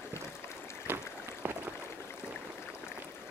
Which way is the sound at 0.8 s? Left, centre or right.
Right.